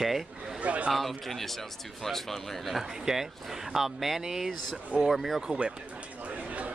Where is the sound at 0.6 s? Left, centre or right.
Right.